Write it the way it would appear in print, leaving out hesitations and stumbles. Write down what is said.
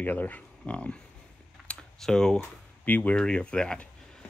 Together. So be wary of that.